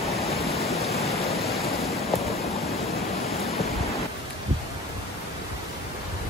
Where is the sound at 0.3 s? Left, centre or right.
Left.